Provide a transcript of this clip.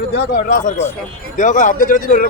দেওয়া কয়, রাসার কয়, দেওয়া কয়, আপনি যেটা দিবেন।